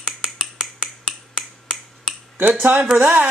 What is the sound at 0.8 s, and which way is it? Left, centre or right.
Finger snapping, centre.